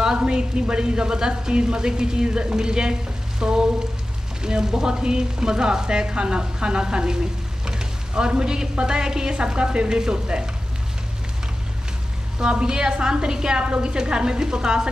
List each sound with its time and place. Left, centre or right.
0.2 s a woman's voice: right
12.4 s a woman's voice: right